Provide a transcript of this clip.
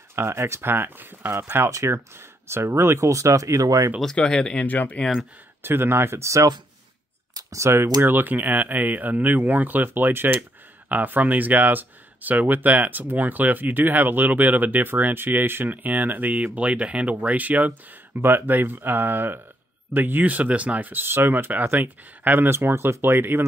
X-Pack pouch here. So really cool stuff either way, but let's go ahead and jump in to the knife itself. So we are looking at a new Wharncliffe blade shape from these guys. So with that Wharncliffe, you do have a little bit of a differentiation in the blade to handle ratio, but they've the use of this knife is so much better. I think having this Wharncliffe blade, even